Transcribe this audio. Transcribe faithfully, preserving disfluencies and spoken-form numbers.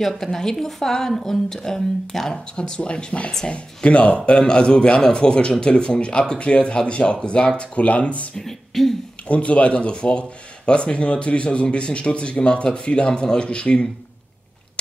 Jörg dann nach hinten gefahren und ähm, ja, das kannst du eigentlich mal erzählen. Genau, ähm, also wir haben ja im Vorfeld schon telefonisch abgeklärt, hatte ich ja auch gesagt, Kulanz und so weiter und so fort. Was mich nur natürlich so ein bisschen stutzig gemacht hat, viele haben von euch geschrieben,